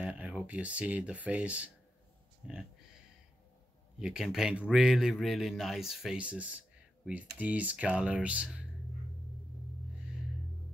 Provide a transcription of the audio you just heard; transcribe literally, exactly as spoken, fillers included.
I hope you see the face. Yeah. You can paint really, really nice faces with these colors.